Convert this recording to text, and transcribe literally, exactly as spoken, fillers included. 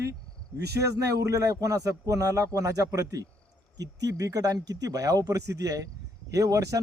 विषयच नाही उरलेला आहे कोणाचा कोणाला कोणाच्या प्रती. किती बिकट आणि किती भयावह परिस्थिती आहे हे वर्षां.